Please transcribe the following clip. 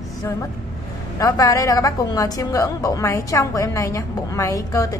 Rơi mất. Đó, và đây là các bác cùng chiêm ngưỡng bộ máy trong của em này nha, bộ máy cơ tự.